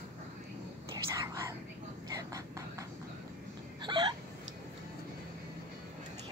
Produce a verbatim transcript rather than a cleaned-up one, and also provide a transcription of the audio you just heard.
There's Harlow.